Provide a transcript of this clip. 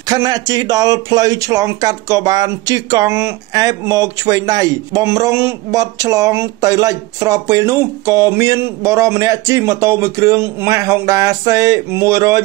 ខណៈជិះដល់ផ្លូវឆ្លងកាត់ក៏បានជិះកង់អែបមកឆ្វេងដៃបំរុងបត់ឆ្លងទៅលិចស្របពេលនោះក៏មានបុរសម្នាក់ជិះម៉ូតូមួយគ្រឿងម៉ាក Honda C100។